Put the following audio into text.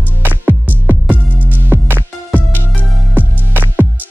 (no speech)